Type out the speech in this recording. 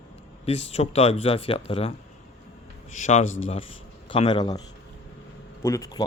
Biz çok daha güzel fiyatlara şarjlar, kameralar, Bluetooth.